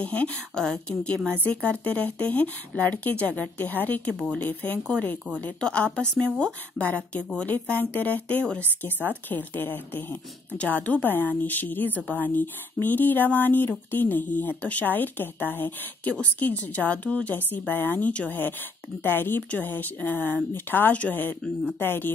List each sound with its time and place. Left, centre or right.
0.0 s speech: left